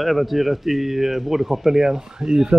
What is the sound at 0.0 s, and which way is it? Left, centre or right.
Speech, centre.